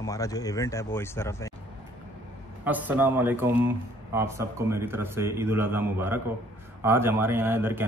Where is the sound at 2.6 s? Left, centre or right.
Centre.